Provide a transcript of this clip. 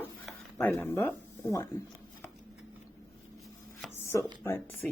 Pile number 1. So let's see.